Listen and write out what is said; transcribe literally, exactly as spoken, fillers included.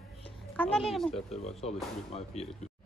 Kan Hadde visst etter, så hadde jeg ikke brukt mer enn fire tusen.